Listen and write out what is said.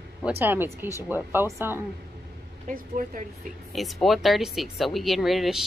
What time is it, Keisha? What, 4 something? It's 4:36. It's 4:36, so we getting ready to